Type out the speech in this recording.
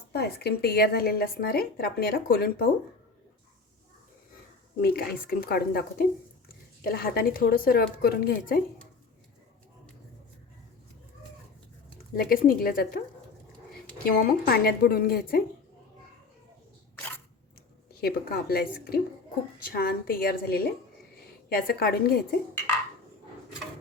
Ice cream तयार झालेलं असणार आहे. तर आपण याला खोलून पाहू. मी एक आईस्क्रीम काढून दाखवते. त्याला हाताने थोडंसं रब करून घ्यायचं आहे, लगेच निघलं जातं, किंवा मग पाण्यात बुडवून घ्यायचं आहे. हे बघा, आपलं आईस्क्रीम खूप छान तयार झालेलं आहे. याचं काढून घ्यायचं आहे.